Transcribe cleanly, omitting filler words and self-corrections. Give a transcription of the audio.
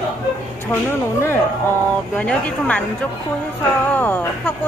저는 오늘 면역이 좀 안 좋고 해서 하고.